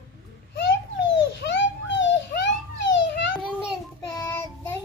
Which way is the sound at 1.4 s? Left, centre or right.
Left.